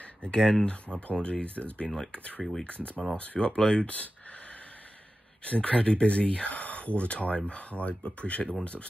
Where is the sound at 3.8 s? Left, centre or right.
Left.